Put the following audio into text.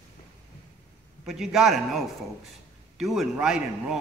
But you got to know, folks, doing right and wrong.